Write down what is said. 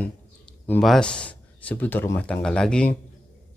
Membahas seputar rumah tangga lagi.